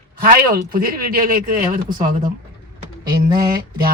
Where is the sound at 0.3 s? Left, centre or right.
Right.